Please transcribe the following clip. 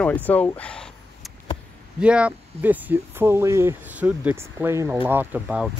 Anyway, so yeah, this fully should explain a lot about